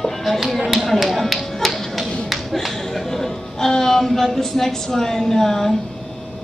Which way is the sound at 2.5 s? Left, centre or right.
Centre.